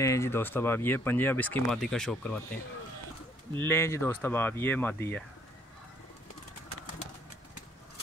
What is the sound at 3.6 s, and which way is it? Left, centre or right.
Speech, centre.